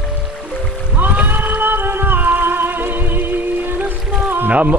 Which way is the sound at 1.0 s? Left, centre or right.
Right.